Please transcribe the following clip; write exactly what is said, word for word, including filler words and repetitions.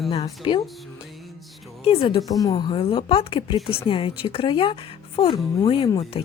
Навпіл і за допомогою лопатки, притисняючи края, формуємо.